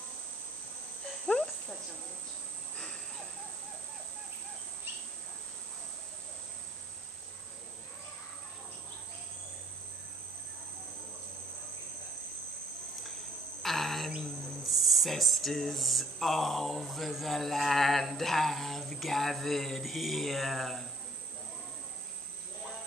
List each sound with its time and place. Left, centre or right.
1.2 s cricket: centre
13.6 s cricket: centre
14.6 s speech: centre